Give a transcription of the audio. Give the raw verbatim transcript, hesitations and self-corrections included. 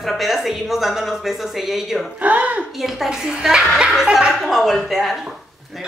Peda seguimos dándonos besos ella y yo. Y el taxista empezaba como a voltear.